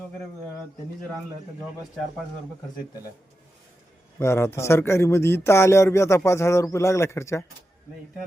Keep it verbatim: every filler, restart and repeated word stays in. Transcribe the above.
वगैरे अं, त्यांनी जर आणलं तर जवळपास चार पाच हजार रुपये खर्च येत त्याला. बरं, आता सरकारीमध्ये इथं आल्यावर बी आता पाच हजार रुपये लागला खर्चा. नाही, इथे.